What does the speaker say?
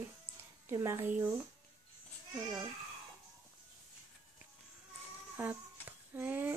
Mario. Voilà. Après,